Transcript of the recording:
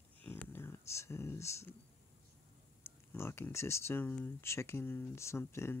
And now it says locking system, checking something.